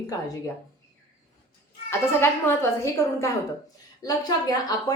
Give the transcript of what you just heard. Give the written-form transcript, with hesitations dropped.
काळजी घ्या. आता सगळ्यात महत्त्वाचं, हे करून काय होतं लक्षात घ्या, आपण.